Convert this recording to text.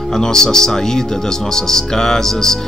A nossa saída das nossas casas,